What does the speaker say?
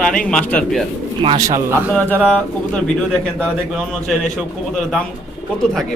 Running master pair. মাশাআল্লাহ। আপনারা যারা কবুতর ভিডিও দেখেন তারা দেখবেন অন্য চ্যানেলে সব কবুতরের দাম কত থাকে।